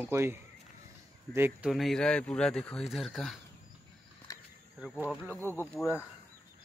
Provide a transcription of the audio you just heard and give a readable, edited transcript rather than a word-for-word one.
कोई देख तो नहीं रहा है पूरा। देखो इधर का, रुको आप लोगों को पूरा।